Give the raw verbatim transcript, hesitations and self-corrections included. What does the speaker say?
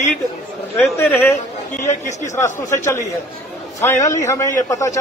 Lead लेते रहे कि ये किस किस रास्तों से चली है। फाइनली हमें ये पता चला।